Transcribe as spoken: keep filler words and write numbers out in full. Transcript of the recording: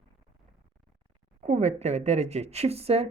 Kuvvetle ve derece çiftse.